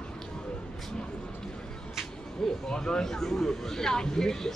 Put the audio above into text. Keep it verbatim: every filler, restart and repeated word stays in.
Bazen şey oluyor böyle.